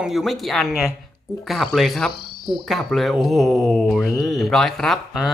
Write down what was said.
อยู่ไม่กี่อันไง กูกลับเลยครับ กูกลับเลย โอ้โหเรียบร้อยครับ